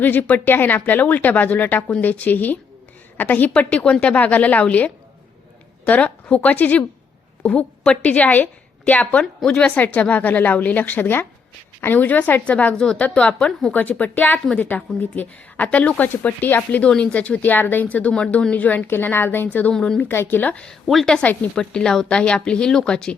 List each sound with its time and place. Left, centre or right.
0.0 s speech: left
8.0 s a woman's voice: left
20.8 s a woman's voice: centre
21.2 s a woman's voice: centre